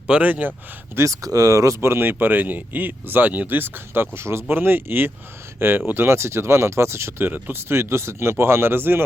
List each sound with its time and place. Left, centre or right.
0.1 s speech: right
0.9 s speech: right
7.3 s speech: right